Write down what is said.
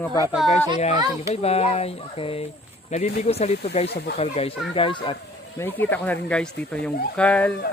Mga bata guys, ayan. Sige, bye-bye. Okay. Naliligo sa dito guys sa bukal guys. And guys, at nakikita ko na rin guys dito yung bukal.